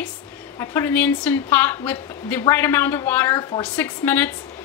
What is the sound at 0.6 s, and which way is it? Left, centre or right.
A woman's voice, centre.